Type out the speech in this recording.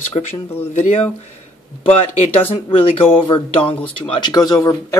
Description below the video, but it doesn't really go over dongles too much. It goes over